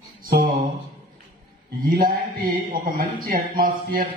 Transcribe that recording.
So ఇలాంటి ఒక మంచి అట్మాస్ఫియర్.